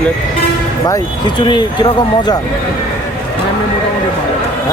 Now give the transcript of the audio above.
ভাই খিচুড়ি কীরকম মজা? মোটামুটি ভালো।